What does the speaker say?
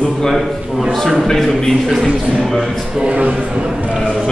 Look like, or a certain place would be interesting to explore.